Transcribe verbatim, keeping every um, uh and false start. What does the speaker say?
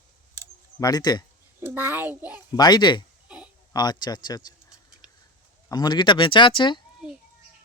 বাড়িতে? বাইরে। বাইরে? আচ্ছা আচ্ছা আচ্ছা। আর মুরগিটা বেঁচে আছে?